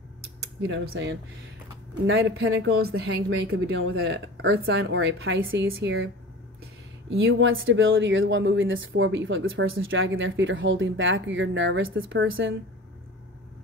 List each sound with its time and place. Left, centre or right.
0.7 s speech: right
7.1 s speech: right